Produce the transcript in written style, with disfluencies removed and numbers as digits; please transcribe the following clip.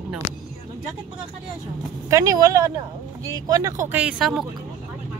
No. Mag-jacket pa ka kaniya siya. Kani wala na. Gikuan ako kay samok.